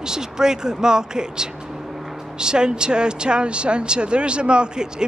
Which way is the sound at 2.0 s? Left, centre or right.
Centre.